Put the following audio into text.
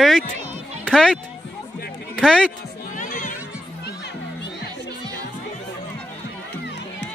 Kate! Kate! Kate!